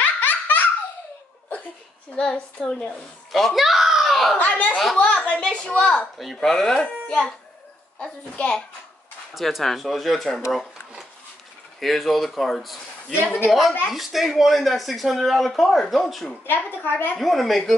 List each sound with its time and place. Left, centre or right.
0.2 s laughter: left
2.1 s a child's voice: centre
3.3 s a child's voice: centre
4.4 s a woman's voice: left
6.1 s a child's voice: centre
9.3 s speech: centre
11.8 s speech: centre
16.4 s a woman's voice: left
17.2 s speech: centre